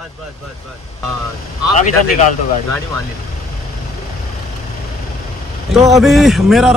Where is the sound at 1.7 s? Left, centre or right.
Left.